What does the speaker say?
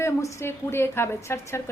মুচড়ে কুড়ে খাবে ছাড় ছাড়।